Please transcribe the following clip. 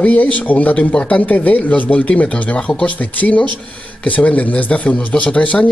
Sabíais, o un dato importante de los voltímetros de bajo coste chinos que se venden desde hace unos 2 o 3 años.